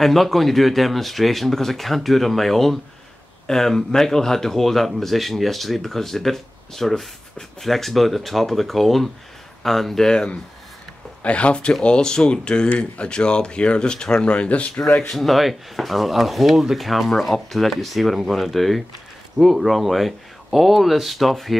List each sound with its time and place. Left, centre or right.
0.0 s speech: centre
14.3 s speech: left
15.0 s speech: centre